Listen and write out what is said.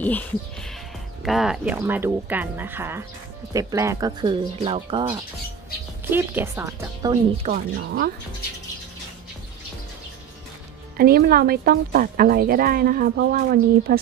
ก็เดี๋ยวมาดูกันนะคะ step แรกก็คือเราก็ คีบเกสรจากต้นนี้ก่อนเนาะ อันนี้เราไม่ต้องตัดอะไรก็ได้นะคะ เพราะว่าวันนี้ผ